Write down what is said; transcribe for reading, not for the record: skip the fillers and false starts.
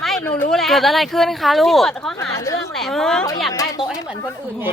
ไม่หนูรู้แล้ว เกิดอะไรขึ้นคะลูก เขาหาเรื่องแหละ เพราะว่าเขาอยากได้โต๊ะให้เหมือนคนอื่นไง